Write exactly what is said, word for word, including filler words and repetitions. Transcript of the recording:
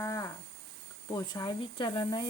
โปรดใช้วิจารณ